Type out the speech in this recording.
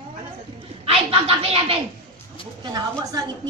Ay, pagkapilapil! Kanawa sa ngit.